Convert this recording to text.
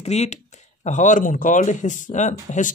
Secrete a hormone called.